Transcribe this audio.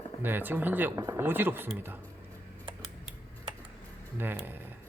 네, 지금 현재 어지럽습니다. 네.